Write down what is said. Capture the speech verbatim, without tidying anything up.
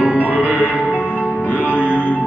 Away, will you?